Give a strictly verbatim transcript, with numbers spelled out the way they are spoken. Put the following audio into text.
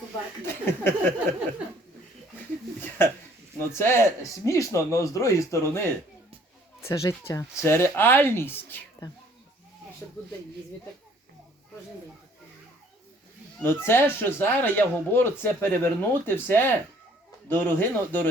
Я- Ну це смішно, але з другої сторони, Це життя. Це реальність. Я ще в буддизмі так кожен день. Ну це, що зараз я говорю, це перевернути все. Дороги, ну, дорогі.